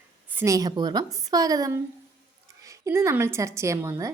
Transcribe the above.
സ്നേഹപൂർവ്വം സ്വാഗതം. ഇന്ന് നമ്മൾ ചർച്ച ചെയ്യാൻ പോകുന്നത്